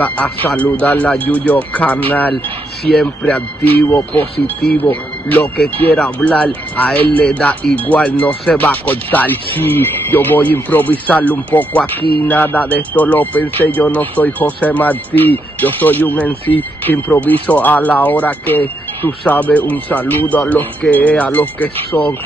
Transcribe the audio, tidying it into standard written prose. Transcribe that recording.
A saludar a Yuyo Canal, siempre activo, positivo, lo que quiera hablar, a él le da igual, no se va a cortar. Sí, yo voy a improvisarlo un poco aquí, nada de esto lo pensé, yo no soy José Martí, yo soy un en sí que improviso a la hora que tú sabes. Un saludo a los que es, a los que son.